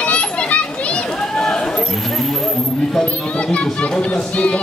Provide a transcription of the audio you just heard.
On n'oublie pas bien entendu de se replacer dans